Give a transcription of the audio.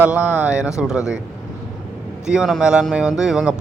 எல்லாம் என்ன சொல்கிறது, தீவன மேலாண்மை வந்து இவங்க.